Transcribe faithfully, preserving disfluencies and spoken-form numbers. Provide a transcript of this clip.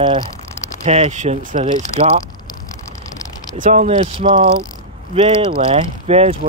Uh, patience that it's got. It's only a small, really, Raiswood.